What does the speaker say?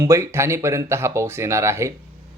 मुंबई, ठाणेपर्यंत हा पाऊस येणार आहे.